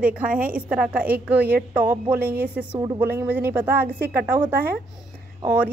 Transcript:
देखा है इस तरह का एक ये टॉप बोलेंगे, इसे सूट बोलेंगे, मुझे नहीं पता, आगे से कटा होता है और।